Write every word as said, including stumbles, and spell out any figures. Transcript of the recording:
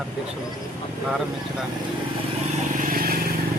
దీక్షలు ప్రారంభించడానికి.